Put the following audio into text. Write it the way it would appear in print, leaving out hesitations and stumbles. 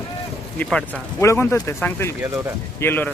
निफाडचा. ओळख कोणतं होतं सांगतील? येलोरा. येलोरा.